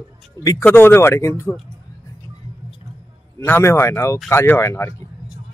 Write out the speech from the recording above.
বিখ্যাত হতে পারে কিন্তু নামে হয় না, ও কাজে হয় না আর কি।